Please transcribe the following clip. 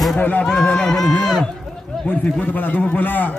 Vou lá, bola veloz, bola ligeira. Boa dificulta para a dupla, por lá.